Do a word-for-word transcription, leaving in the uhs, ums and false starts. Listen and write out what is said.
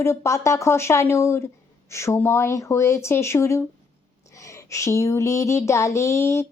পাতা খসানোর সময় হয়েছে শুরু। শিউলির ডালে।